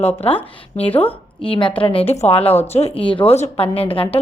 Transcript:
లోపల మీరు ఈ మెథడ్ అనేది ఫాలో అవ్వచ్చు. ఈరోజు 12 గంటల.